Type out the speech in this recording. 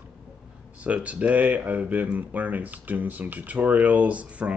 So today I've been learning, doing some tutorials from